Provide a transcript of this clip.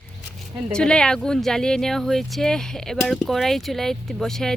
চুলায় আগুন জ্বালিয়ে নেওয়া হয়েছে। এবার কড়াই চুলায় বসায়।